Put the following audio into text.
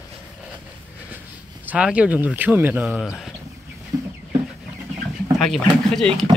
4개월 정도를 키우면은 닭이 많이 커져 있기 때문에.